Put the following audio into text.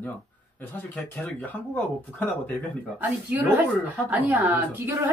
사실 계속 이게 한국하고 북한하고 대비하니까 아니 비교를 할 욕을 하더라고요. 그래서 아니야, 비교를.